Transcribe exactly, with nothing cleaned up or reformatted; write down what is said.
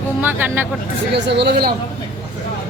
উম্মা কান্না করতেছে। ঠিক আছে, বলে দিলাম।